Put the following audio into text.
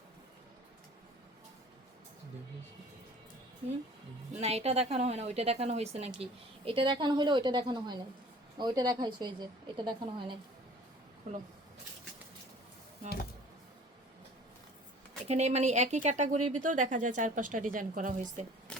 না, এটা দেখানো হয় না, ওইটা দেখানো হয়েছে নাকি? এটা দেখানো হলো, ওইটা দেখানো হয় নাই। ওইটা দেখাইছে, ওই যে এটা দেখানো হয় নাই। হলো। এখানে মানে একই ক্যাটাগরির ভিতর দেখা যায় 4-5টা ডিজাইন করা হয়েছে।